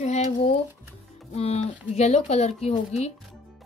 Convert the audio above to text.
जो है वो येलो कलर की होगी।